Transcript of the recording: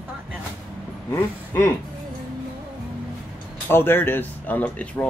Thought now. Oh, there it is. It's wrong.